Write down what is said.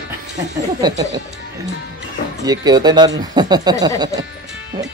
Việt kiều Tây Ninh.